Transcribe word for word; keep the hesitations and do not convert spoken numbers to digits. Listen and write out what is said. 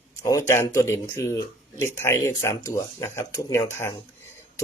ของอาจารย์ตัวเด่นคือเลขท้ายเลขสามตัวนะครับ ทุกแนวทาง